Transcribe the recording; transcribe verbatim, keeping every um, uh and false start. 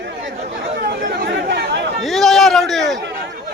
நீதான் யார் ரவுடி?